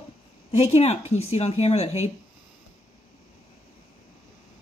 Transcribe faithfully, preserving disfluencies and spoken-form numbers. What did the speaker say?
The hay came out. Can you see it on camera, that hay?